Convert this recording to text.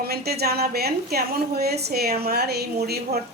কমেন্টে জানাবেন কেমন হয়েছে আমার এই মুড়ি ভর্তা।